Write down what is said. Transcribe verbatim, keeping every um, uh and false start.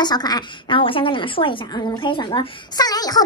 小可爱。然后我先跟你们说一下啊，你们可以选择三连以后。